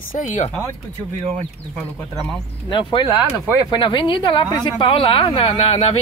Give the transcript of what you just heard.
Isso aí, ó. Aonde que o tio virou? Onde que tu falou contramão? Não, foi lá, não foi? Foi na avenida lá, principal lá, na